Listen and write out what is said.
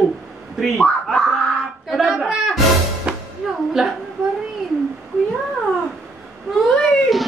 3. Abra! Kadabra! Wala pa rin. Kuya! Uy!